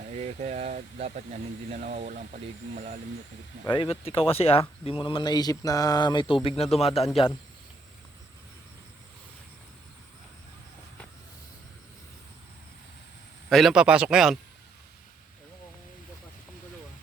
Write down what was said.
Eh, kaya dapat niyan hindi na nawawala ang paligid malalim niya sa gitna. Ay, ba't ikaw kasi ah? Di mo naman naisip na may tubig na dumadaan dyan. Ay, ilan papasok ngayon? Ewan ko kung papasok yung dalawa.